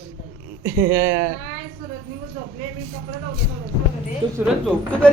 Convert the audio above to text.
नाही, सुरत मी झोपले, मी कपडे लावले थोडंसं. तो सुरत झोपतो तरी.